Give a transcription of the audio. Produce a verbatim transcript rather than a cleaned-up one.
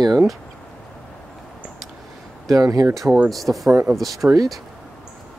End down here towards the front of the street.